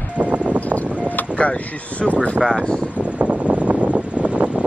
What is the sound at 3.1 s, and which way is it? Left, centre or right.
Wind noise, right.